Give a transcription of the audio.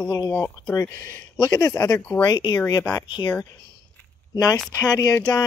A little walk through. Look at this other great area back here. Nice patio dining.